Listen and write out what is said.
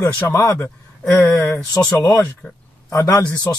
chamada sociológica, análise